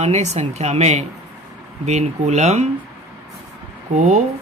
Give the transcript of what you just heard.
सामान्य संख्या में विनकुलम को।